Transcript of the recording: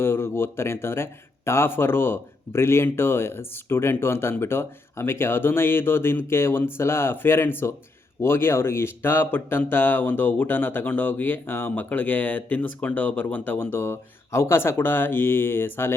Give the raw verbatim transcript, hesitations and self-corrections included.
ಓದ್ತಾರೆ ಅಂತಂದರೆ topper, brilliant student ಅಂತ ಅಂದ್ಬಿಟ್ಟು. ಆಮೇಲೆ ಹದಿನೈದು ದಿನಕ್ಕೆ ಒಂದು ಸಲ ಪೇರೆಂಟ್ಸು ಹೋಗಿ ಅವ್ರಿಗೆ ಇಷ್ಟಪಟ್ಟಂಥ ಒಂದು ಊಟನ ತಗೊಂಡೋಗಿ ಮಕ್ಕಳಿಗೆ ತಿನ್ನಿಸ್ಕೊಂಡು ಬರುವಂಥ ಒಂದು ಅವಕಾಶ ಕೂಡ ಈ ಶಾಲೆ.